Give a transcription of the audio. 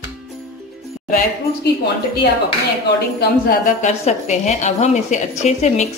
Dry fruits की quantity आप अपने अकॉर्डिंग कम ज़्यादा कर सकते हैं। अब हम इसे अच्छे से मिक्स